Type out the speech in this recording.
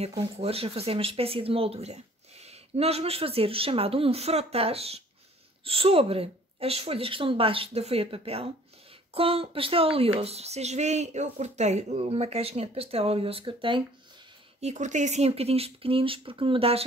Com cores, a fazer uma espécie de moldura. Nós vamos fazer o chamado um frottage sobre as folhas que estão debaixo da folha de papel com pastel oleoso. Vocês veem, eu cortei uma caixinha de pastel oleoso que eu tenho e cortei assim em bocadinhos pequeninos porque me dá